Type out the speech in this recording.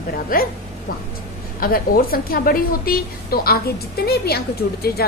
बराबर 5। अगर और संख्या बड़ी होती तो आगे जितने भी अंक जुड़ते।